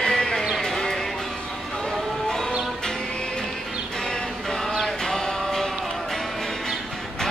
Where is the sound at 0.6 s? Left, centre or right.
Centre.